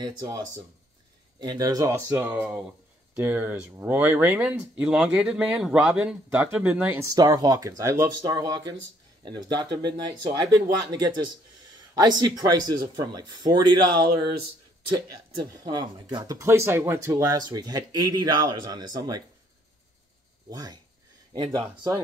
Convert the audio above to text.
It's awesome. And there's also, Roy Raymond, Elongated Man, Robin, Dr. Midnight, and Star Hawkins. I love Star Hawkins, and there's Dr. Midnight. So I've been wanting to get this. I see prices from like $40 to oh my God. The place I went to last week had $80 on this. I'm like, why? And so.